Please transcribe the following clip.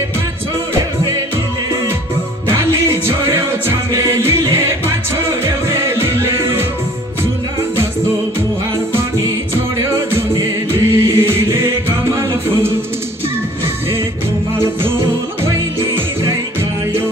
पाछोड्यो बेलीले, डाली छोड्यो चमेलीले, पाछोड्यो बेलीले। जुन जस्तो मुहार पनि छोड्यो जुनेलीले। कमल फुल ए कोमल फुल।